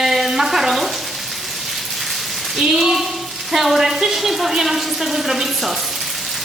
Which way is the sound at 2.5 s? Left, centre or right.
Centre.